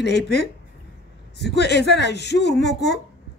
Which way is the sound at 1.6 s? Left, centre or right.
Left.